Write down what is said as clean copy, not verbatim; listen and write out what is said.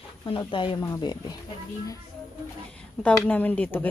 Manood tayo, mga bebe. Ang tawag namin dito, guys.